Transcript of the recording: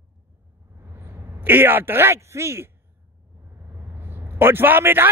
Ihr Dreckvieh! Und zwar mit